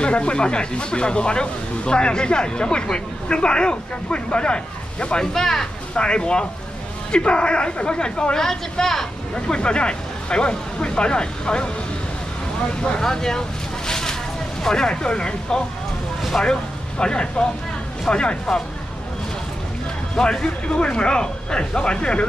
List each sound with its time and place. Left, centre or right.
0.0 s speech: left
5.3 s speech: centre
5.9 s speech: left
9.3 s speech: left
13.0 s speech: centre
13.8 s vehicle: centre
14.6 s speech: centre
20.2 s speech: centre